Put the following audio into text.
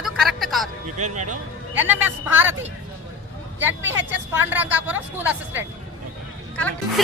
Correct కాదు. మీ పేరు madam? NMS Bharathi, ZPHS Pandurangapuram school assistant. Collector.